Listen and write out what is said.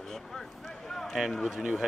And with your new head